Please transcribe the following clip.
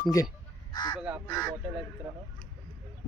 घे. ही बघा, आपली बॉटल आहे मित्रांनो.